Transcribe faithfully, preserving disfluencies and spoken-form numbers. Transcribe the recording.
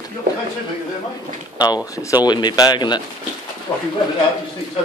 You got K two meter there, mate? Oh, it's all in my bag, isn't it? I can grab it out, you just need to